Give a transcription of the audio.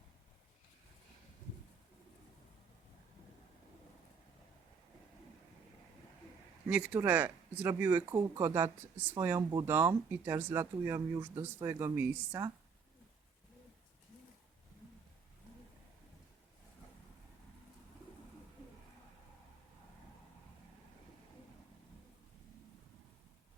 Niektóre zrobiły kółko nad swoją budą i też zlatują już do swojego miejsca.